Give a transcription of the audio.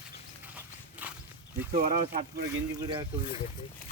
দেখছো, ওরাও শার্ট পরে গেঞ্জি পরে ছবি উঠেছে।